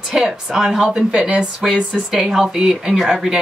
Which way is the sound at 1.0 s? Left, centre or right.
Centre.